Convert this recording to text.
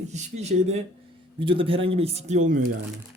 Hiçbir şeyde videoda herhangi bir eksikliği olmuyor yani.